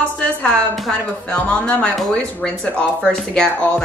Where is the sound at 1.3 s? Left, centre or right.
Centre.